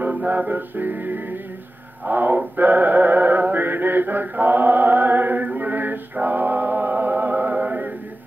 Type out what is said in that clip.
Never cease out there beneath a kindly sky.